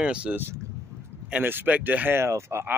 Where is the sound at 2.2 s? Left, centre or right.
Right.